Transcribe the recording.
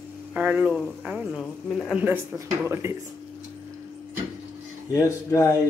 Or low. I don't know. I mean, I understand about this. Yes, guys.